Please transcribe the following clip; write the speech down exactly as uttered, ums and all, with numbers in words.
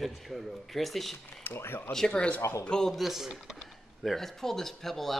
Christy, Well, hell, I'll just do Chipper has I'll hold it. pulled this There. has pulled this pebble out.